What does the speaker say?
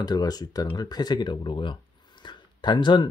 들어갈 수 있다는 걸 폐색이라고 그러고요. 단선